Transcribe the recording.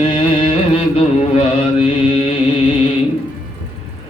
দুয়ারে।